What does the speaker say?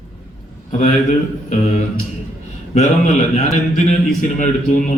അതായത് വേറൊന്നുമല്ല, ഞാൻ എന്തിന് ഈ സിനിമ എടുത്തു.